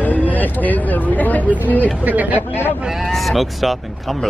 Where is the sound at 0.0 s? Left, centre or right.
Left.